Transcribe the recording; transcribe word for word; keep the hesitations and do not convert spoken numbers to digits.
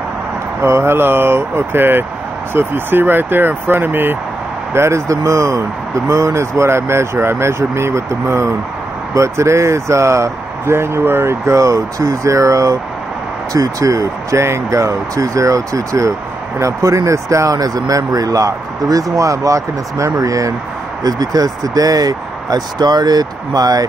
Oh, hello. Okay. So if you see right there in front of me, that is the moon. The moon is what I measure. I measure me with the moon. But today is uh, January Go two zero two two, Django two zero two two. And I'm putting this down as a memory lock. The reason why I'm locking this memory in is because today I started my